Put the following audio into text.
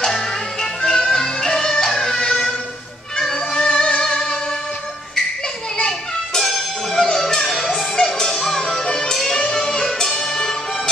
嚟嚟嚟，我哋買食。